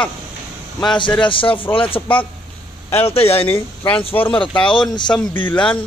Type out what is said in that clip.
Masih ada Chevrolet Spark LT ya, ini Transformer tahun 98.